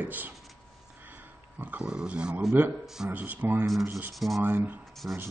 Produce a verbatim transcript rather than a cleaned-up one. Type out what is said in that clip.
I'll color those in a little bit. There's a spline, there's a spline, there's a